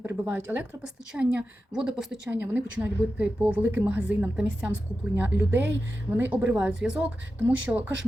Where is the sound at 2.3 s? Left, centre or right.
Right.